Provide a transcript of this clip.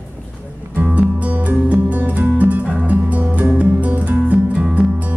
(no speech)